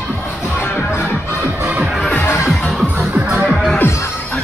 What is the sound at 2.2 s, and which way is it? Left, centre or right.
Music, left.